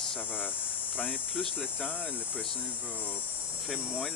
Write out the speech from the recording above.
Ça va prendre plus le temps, la personne va faire moins.